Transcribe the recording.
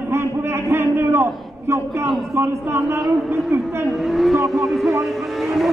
Hem på väg hem nu då. Klockan ska det stanna runt minuten. Snart har vi svaret.